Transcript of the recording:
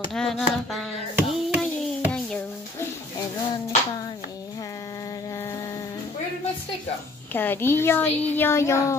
Had a farm, E-I-E-I-O. And on the farm he had a Where did my steak go? Cat, E-I-E-I-O.